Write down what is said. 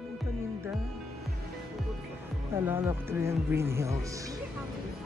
May paninda. Naalala ko tuloy ang Green Hills.